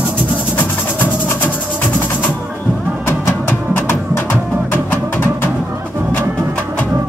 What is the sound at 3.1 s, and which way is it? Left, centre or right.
Music, left.